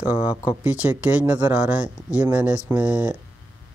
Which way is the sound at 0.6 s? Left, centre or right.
Centre.